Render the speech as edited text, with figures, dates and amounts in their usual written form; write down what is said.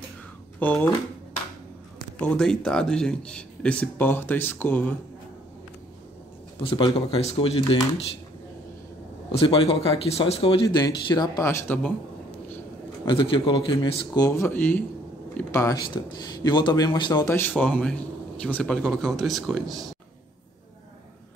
Ou deitado, gente. Esse porta-escova. Você pode colocar escova de dente. Você pode colocar aqui só escova de dente e tirar a pasta, tá bom? Mas aqui eu coloquei minha escova e pasta. E vou também mostrar outras formas que você pode colocar outras coisas.